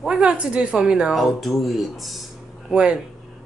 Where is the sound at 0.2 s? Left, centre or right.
Centre.